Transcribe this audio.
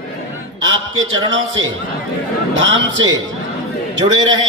आपके चरणों से, धाम से जुड़े रहें।